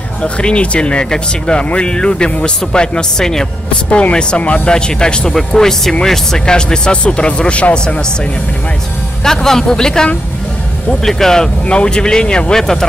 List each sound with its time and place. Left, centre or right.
0.2 s speech: centre
4.4 s speech: left
4.6 s speech: centre
9.2 s speech: centre
11.1 s speech: centre
11.6 s speech: centre